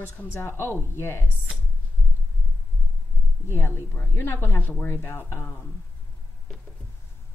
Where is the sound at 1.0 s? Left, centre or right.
Left.